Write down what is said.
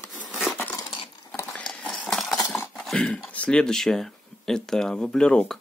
Следующее — это воблерок.